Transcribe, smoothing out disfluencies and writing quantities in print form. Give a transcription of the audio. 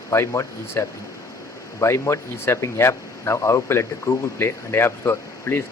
BuyMote eShopping. BuyMote eShopping app now available at Google Play and App Store. Please.